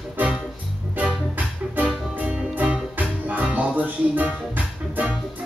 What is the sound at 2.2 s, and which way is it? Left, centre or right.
Music, right.